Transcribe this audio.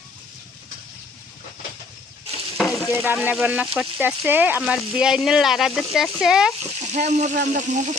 এই যে রান্না বান্না করতে আছে, আমার বিয়াইনে লাড়া দিতে আছে। হ্যাঁ, মোর রান্না।